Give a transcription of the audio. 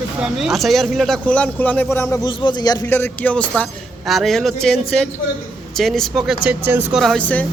আচ্ছা, এয়ার ফিল্টারটা খোলানোর পরে আমরা বুঝবো যে এয়ার ফিল্টারের কী অবস্থা। আর এই হলো chain set, chain sprocket set change করা হয়েছে।